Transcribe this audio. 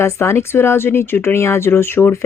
સ્થાનિક સ્વરાજ્યની ચૂંટણી આજરોજ 16.